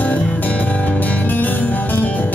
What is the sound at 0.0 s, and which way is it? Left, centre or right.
Music, left.